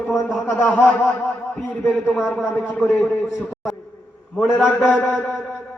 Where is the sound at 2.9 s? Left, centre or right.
Left.